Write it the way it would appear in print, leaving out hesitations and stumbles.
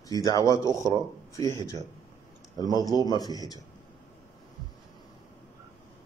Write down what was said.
في دعوات أخرى في حجاب، المظلوم ما في حجاب.